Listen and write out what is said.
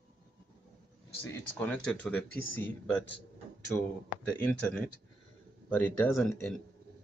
See, it's connected to the PC, but to the internet, but it doesn't.